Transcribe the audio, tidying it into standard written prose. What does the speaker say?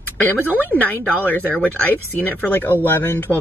And it was only $9 there, which I've seen it for like $11, $12.